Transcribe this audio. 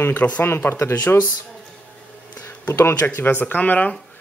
Un microfon în partea de jos, butonul ce activează camera.